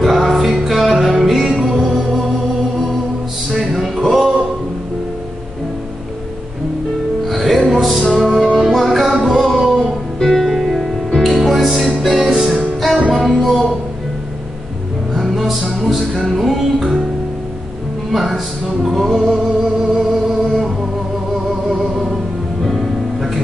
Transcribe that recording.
Pra ficar amigo sem rancor, a emoção acabou. Que coincidência é o amor. A nossa música nunca mais tocou. Pra quem